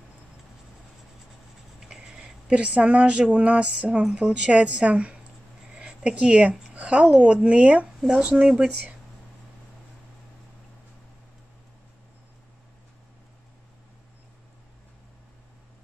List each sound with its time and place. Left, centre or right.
1.8 s speech: centre
5.8 s a sound: centre
6.7 s speech: right
8.1 s speech: centre